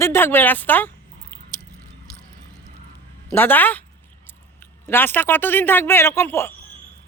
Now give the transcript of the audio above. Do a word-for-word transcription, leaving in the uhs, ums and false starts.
দিন থাকবে রাস্তা দাদা? রাস্তা কতদিন থাকবে এরকম?